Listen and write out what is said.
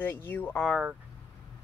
That you are.